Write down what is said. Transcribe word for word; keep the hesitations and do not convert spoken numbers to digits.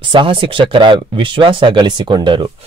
ಸಹ ಶಿಕ್ಷಕರ ವಿಶ್ವಾಸ ಗಳಿಸಿಕೊಂಡರು.